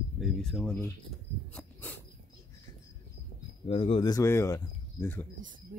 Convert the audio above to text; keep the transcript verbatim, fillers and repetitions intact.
Maybe some of those. You wanna go this way or this way? This way.